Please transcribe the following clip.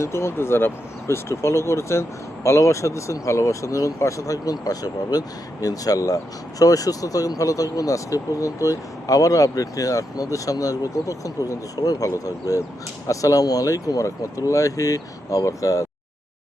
ইতিমধ্যে যারা পেজটি ফলো করেছেন, ভালোবাসা দিচ্ছেন, ভালোবাসা নেবেন, পাশে থাকবেন, পাশে পাবেন ইনশাল্লাহ। সবাই সুস্থ থাকবেন, ভালো থাকবেন। আজকে পর্যন্তই, আবারও আপডেট নিয়ে আপনাদের সামনে আসবো। ততক্ষণ পর্যন্ত সবাই ভালো থাকবেন। আসসালামু আলাইকুম রহমতুল্লাহি আবরকাত।